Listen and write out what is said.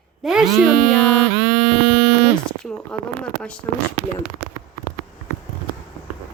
Ne yaşıyorum ya? Ananı sikim, o adamlar başlamış bile.